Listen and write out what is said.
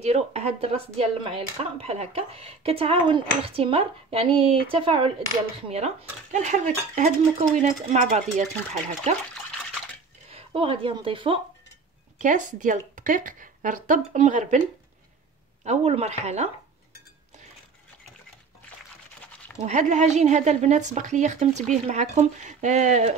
نديروا هاد الراس ديال المعلقة بحال هكا، كتعاون الاختمار يعني تفاعل ديال الخميره. كنحرك هاد المكونات مع بعضياتهم بحال هكا، وغادي نضيفوا كاس ديال الدقيق رطب مغربل أول مرحلة. وهاد العجين هذا البنات سبق لي خدمت به معكم.